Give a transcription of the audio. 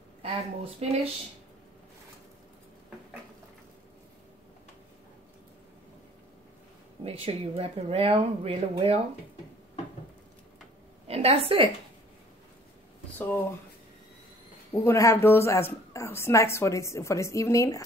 Add more spinach. Make sure you wrap it around really well. And that's it. So we're gonna have those as snacks for this evening.